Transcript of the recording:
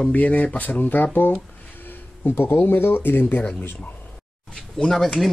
Conviene pasar un trapo un poco húmedo y limpiar el mismo. Una vez